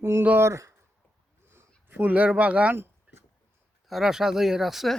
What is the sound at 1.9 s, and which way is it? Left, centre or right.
Speech, right.